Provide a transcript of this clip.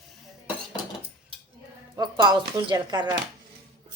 ఒక పావు స్పూన్ జీలకర్ర.